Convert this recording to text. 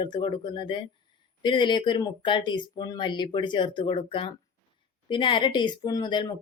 ചേർത്ത് കൊടുക്കുന്നത്. പിന്നെ ഇതിലേക്ക് ഒരു 3/4 ടീസ്പൂൺ മല്ലിപ്പൊടി ചേർത്ത് കൊടുക്കാം. പിന്നെ 1/2 ടീസ്പൂൺ മുതൽ